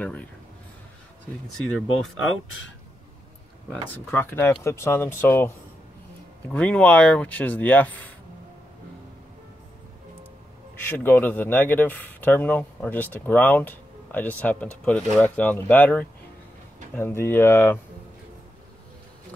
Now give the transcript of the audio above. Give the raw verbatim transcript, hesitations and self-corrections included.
Generator. So you can see they're both out. Got some crocodile clips on them. So the green wire, which is the F, should go to the negative terminal or just the ground. I just happen to put it directly on the battery. And the uh,